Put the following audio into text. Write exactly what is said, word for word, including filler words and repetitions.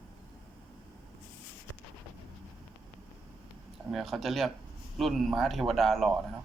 เนี่ยเขาจะเรียกรุ่นม้าเทวดาหล่อนะครับ